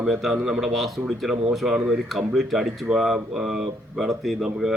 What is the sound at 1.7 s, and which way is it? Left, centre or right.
Speech, right.